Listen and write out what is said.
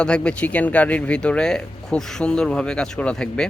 থাকবে চিকেন কারির ভিতরে খুব সুন্দরভাবে কাজ করা থাকবে।